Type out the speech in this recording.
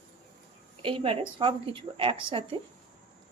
এইবারে সব কিছু একসাথে।